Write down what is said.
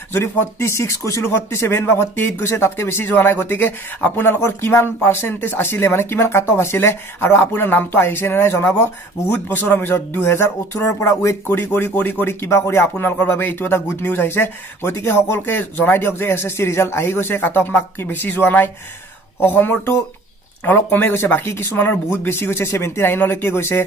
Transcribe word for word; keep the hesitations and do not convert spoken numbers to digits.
যদি forty six কৈছিলো, forty seven বা ফৰ্টি এইট গৈছে, তাতকৈ বেছি যোৱা নাই। গতিকে আপোনালোকৰ কিমান পাৰ্চেণ্টেজ আছিলে, মানে কিমান কাট অফ আছিলে আৰু আপোনাৰ নামটো আহিছে নে নাই জনাব। বহুত বছৰৰ পিছত, দুহেজাৰ ওঠৰৰ পৰা ৱেইট কৰি কৰি কৰি কৰি কিবা কৰি আপোনালোকৰ বাবে এইটো এটা গুড নিউজ আহিছে। গতিকে সকলোকে জনাই দিয়ক যে S S C result আহি গৈছে, cut off mark বেছি যোৱা নাই। অসমৰতো অলপ কমে গৈছে, বাকী কিছুমানৰ বহুত বেছি গৈছে, ছেভেণ্টি নাইনলৈকে গৈছে।